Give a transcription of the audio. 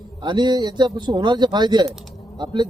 आणि याच्यापासून होणारे जे फायदे आहे आपले.